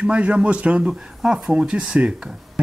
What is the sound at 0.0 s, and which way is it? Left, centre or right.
Speech, right.